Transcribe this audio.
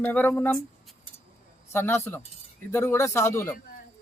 ఎవరమున్నాం? సన్నాసులం, ఇద్దరు కూడా సాధువులం.